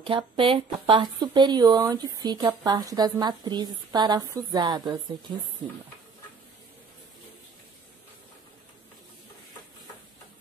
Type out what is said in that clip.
Que aperta a parte superior onde fica a parte das matrizes parafusadas aqui em cima.